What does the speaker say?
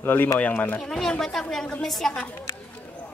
Loli mau yang mana? Yang mana yang buat aku yang gemes ya, Kak?